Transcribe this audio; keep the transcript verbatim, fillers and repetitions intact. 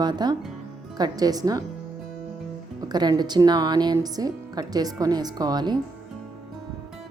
తర్వాత కట్ చేసిన ఒక రెండు చిన్న ఆనియన్స్ కట్ చేసుకొని వేసుకోవాలి.